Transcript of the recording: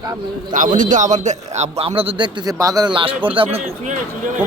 তা আপনি তো আবার আমরা তো দেখতেছি বাজারে লাস্ট পর্যায়ে আপনি খুব।